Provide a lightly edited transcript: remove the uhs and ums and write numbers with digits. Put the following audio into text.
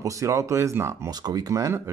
Posílalo to je na mozkový kmen.